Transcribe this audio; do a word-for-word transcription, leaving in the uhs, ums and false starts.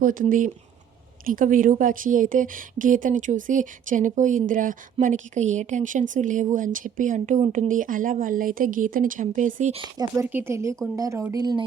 పోతుంది. ఇంకా విరూపాక్షి అయితే గీతను చూసి చనిపోయిందిరా, మనకి ఇక ఏ టెన్షన్స్ లేవు అని చెప్పి అంటూ ఉంటుంది. అలా వాళ్ళైతే గీతని చంపేసి ఎవరికి తెలియకుండా రౌడీలని.